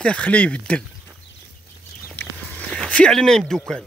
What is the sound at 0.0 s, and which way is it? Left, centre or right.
Speech, centre.